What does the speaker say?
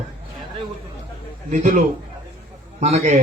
నిధులు మనకి.